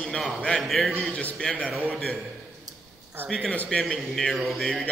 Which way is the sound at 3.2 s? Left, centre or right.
Centre.